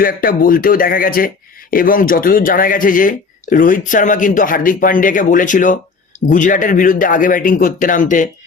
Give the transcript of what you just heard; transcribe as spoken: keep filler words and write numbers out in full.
একটা বলতেও দেখা গেছে। এবং যতদূর জানা গেছে যে রোহিত শর্মা কিন্তু হার্দিক পান্ডিয়াকে বলেছিল গুজরাটের বিরুদ্ধে আগে ব্যাটিং করতে নামতে।